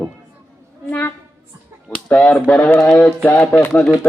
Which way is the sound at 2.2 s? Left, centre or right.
Centre.